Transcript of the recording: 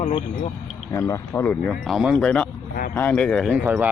รุ่นอยู่ เห็นบ่ พอลุ้นอยู่ เอาเมืองไปเนาะ ครับ ห้างเด็กก็เห็นคอยว่า